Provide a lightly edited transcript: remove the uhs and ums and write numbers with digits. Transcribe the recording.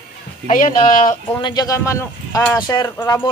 Ayan, kung nandiyan ka man, Sir Ramon.